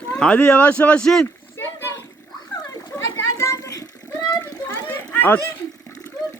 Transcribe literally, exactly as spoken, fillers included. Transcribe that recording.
Hadi yavaş yavaş in. Hadi hadi hadi. Dur abi. Hadi. At.